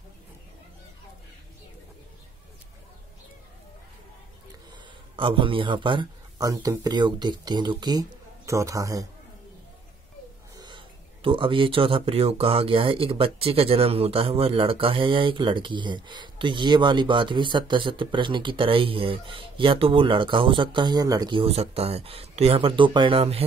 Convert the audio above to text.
अब हम यहाँ पर अंतिम प्रयोग देखते हैं जो कि चौथा है। तो अब ये चौथा प्रयोग कहा गया है, एक बच्चे का जन्म होता है, वह लड़का है या एक लड़की है। तो ये वाली बात भी सत्य असत्य प्रश्न की तरह ही है, या तो वो लड़का हो सकता है या लड़की हो सकता है। तो यहाँ पर दो परिणाम है।